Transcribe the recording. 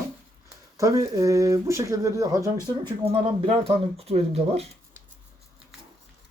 Tabii bu şekilleri harcamak istemiyorum çünkü onlardan birer tane kutu elimde var.